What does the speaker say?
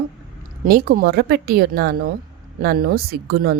నీకు మొర్రపెట్టియున్నాను, నన్ను సిగ్గునొంద.